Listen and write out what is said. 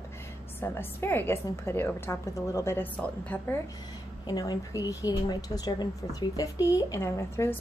Some asparagus and put it over top with a little bit of salt and pepper. You know, I'm preheating my toaster oven for 350, and I'm gonna throw this